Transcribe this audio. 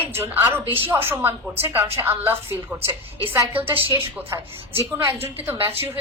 আরেকজন আরো বেশি অসম্মান করছে, কারণ সে আনলাভড ফিল করছে। এই সাইকেলটা শেষ কোথায়? যে কোনো একজনকে তো ম্যাচিউর।